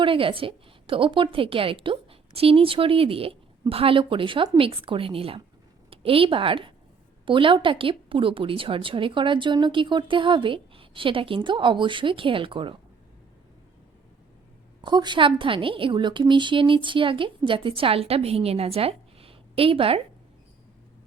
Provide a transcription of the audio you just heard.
পড়ে গেছে, তো ওপর থেকে আর একটু চিনি ছড়িয়ে দিয়ে ভালো করে সব মিক্স করে নিলাম। এইবার পোলাওটাকে পুরোপুরি ঝরঝরে করার জন্য কি করতে হবে সেটা কিন্তু অবশ্যই খেয়াল করো। খুব সাবধানে এগুলোকে মিশিয়ে নিচ্ছি আগে, যাতে চালটা ভেঙে না যায়। এইবার।